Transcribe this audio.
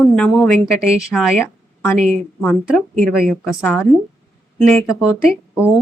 నమో వెంకటేశాయ అనే మంత్రం 21 సార్లు, లేకపోతే ఓం.